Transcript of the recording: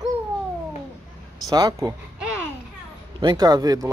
Saco? É. Vem cá ver do